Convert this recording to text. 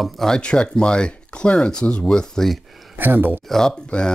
I checked my clearances with the handle up.